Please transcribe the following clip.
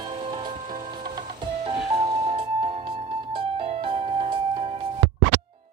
(no speech)